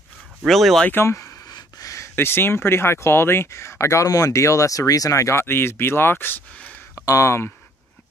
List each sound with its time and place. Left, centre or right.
0.5 s speech: centre
1.0 s speech: left
1.5 s a sound: left
2.1 s speech: left
7.0 s speech: left